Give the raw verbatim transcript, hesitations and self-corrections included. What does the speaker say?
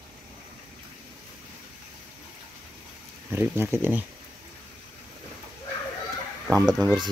Ngeri penyakit ini. Lambat membersih.